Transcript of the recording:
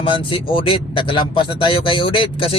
Naman si Odette. Nakalampas na tayo kay Odette kasi.